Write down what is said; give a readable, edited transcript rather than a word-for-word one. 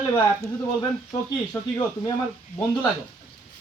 ভাই, আপনি শুধু বলবেন সখী সখী গো তুমি আমার বন্ধু লাগো।